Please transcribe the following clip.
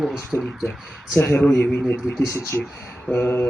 Століття. Це герої війни 2000.